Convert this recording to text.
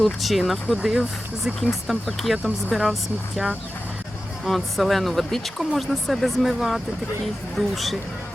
Хлопчина ходив з якимсь там пакетом, збирав сміття. От, солену водичку можна себе змивати, такі душі.